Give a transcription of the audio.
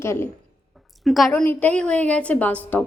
গেলে, কারণ এটাই হয়ে গেছে বাস্তব।